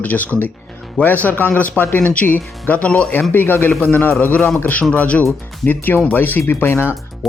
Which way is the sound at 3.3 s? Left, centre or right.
Left.